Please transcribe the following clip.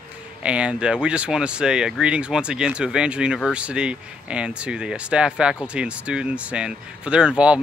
And we just want to say greetings once again to Evangel University and to the staff, faculty, and students, and for their involvement.